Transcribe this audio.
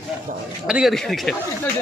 এদিকে, এদিকে, এদিকে।